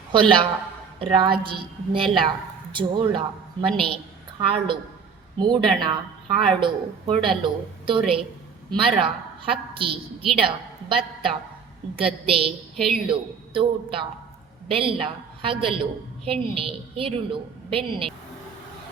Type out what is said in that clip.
ಹೊಲ, ರಾಗಿ, ನೆಲ, ಜೋಳ, ಮನೆ, ಕಾಳು, ಮೂಡಣ, ಹಾಳು, ಹೊಡಲು, ತೊರೆ, ಮರ, ಹಕ್ಕಿ, ಗಿಡ, ಭತ್ತ, ಗದ್ದೆ, ಎಳ್ಳು, ತೋಟ, ಬೆಲ್ಲ, ಹಗಲು, ಎಣ್ಣೆ, ಇರುಳು, ಬೆಣ್ಣೆ.